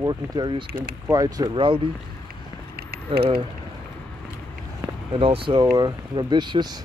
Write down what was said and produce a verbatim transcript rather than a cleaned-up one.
Working terriers can be quite uh, rowdy uh, and also uh, rambunctious.